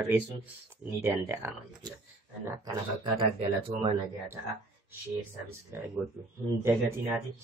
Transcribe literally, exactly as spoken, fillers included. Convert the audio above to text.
Barreessuun ni danda'ama jechuudha. Kana fakkaata. Galatooma, nagaa ta'a. Share, subscribe gochuu hin dagatinaati.